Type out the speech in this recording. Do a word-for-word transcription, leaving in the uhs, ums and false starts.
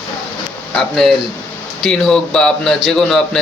আপনার টিন হোক বা আপনার যে কোনো আপনার।